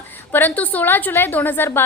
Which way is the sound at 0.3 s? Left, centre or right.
Left.